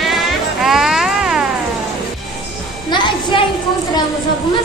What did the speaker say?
Ah! Nós já encontramos algumas